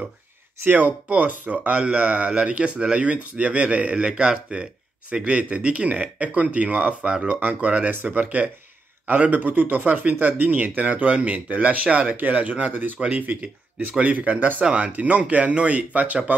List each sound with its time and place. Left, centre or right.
0.7 s speech: right